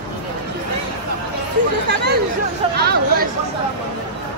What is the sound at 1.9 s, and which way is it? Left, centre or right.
Chatter, right.